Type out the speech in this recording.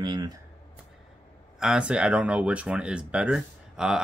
Honestly, I don't know which one is better.